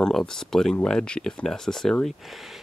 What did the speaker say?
Of splitting wedge if necessary.